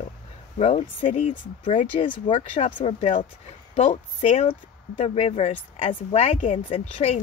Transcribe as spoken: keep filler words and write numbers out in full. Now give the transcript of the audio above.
Roads, cities, bridges, workshops were built. Boats sailed the rivers as wagons and trains.